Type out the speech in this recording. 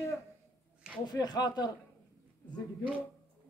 وفي خاطر زقدو.